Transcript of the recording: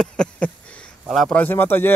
Para la próxima te llevo.